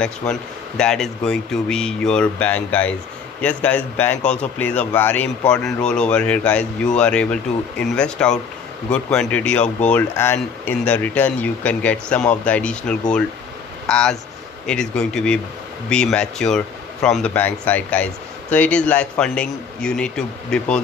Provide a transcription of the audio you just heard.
Next one, that is going to be your bank, guys. Yes guys, bank also plays a very important role over here, guys. You are able to invest out good quantity of gold, and in the return you can get some of the additional gold as it is going to be mature from the bank side, guys. So it is like funding. You need to deposit.